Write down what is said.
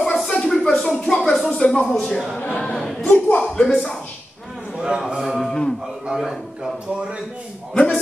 Avoir 5000 personnes, 3 personnes seulement vont au ciel. Pourquoi? Le message. Amen. Le message.